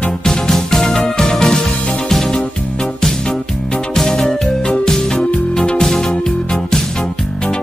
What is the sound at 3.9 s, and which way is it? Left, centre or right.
Music, centre.